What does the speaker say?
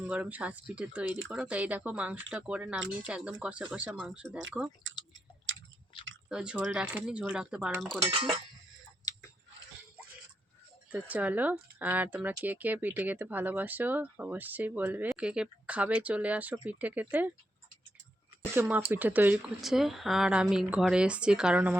গরম সাজ পিঠে তৈরি করো। তো এই দেখো মাংসটা করে নামিয়েছে, একদম কষা কষা মাংস দেখো। তো ঝোল রাখেনি, ঝোল রাখতে বারণ করেছি। তো চলো, আর তোমরা কে কে পিঠে খেতে ভালোবাসো অবশ্যই বলবে, কে কে খাবে চলে আসো পিঠে খেতে। মা পিঠে তৈরি করছে আর আমি ঘরে এসেছি, কারণ আমার।